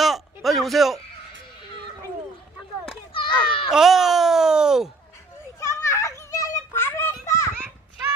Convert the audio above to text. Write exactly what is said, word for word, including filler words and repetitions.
빨리 오세요. 오! 형아 하기 전에 바로 했어.